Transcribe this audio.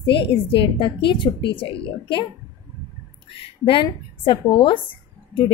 से इस डेट तक की छुट्टी चाहिए। Okay, then suppose.